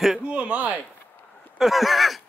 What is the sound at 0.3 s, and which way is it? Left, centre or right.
Speech, centre.